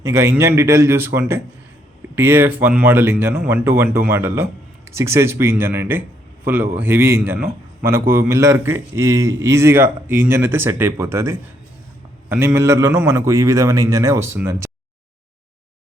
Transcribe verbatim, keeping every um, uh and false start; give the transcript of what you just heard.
ఇంకా engine detail చూసుకుంటే T A F one model engine, one two one two మోడల్లో six HP engine అండి. Full heavy engine. మనకు మిల్లర్కి ఈ ఈజీగా ఈ ఇంజన్ అయితే సెట్ అయిపోతుంది. అన్ని మిల్లర్లోనూ మనకు ఈ విధమైన ఇంజనే వస్తుందండి.